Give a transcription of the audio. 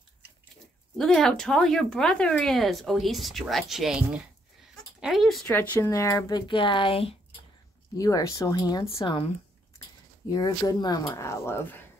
Look at how tall your brother is. Oh, he's stretching. Are you stretching there, big guy? You are so handsome. You're a good mama, Olive.